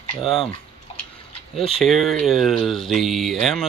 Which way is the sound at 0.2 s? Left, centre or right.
Centre.